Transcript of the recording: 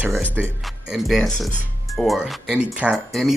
Interested in dancers or any